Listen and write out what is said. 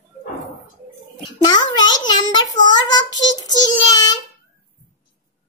Now write number 4 worksheet, children.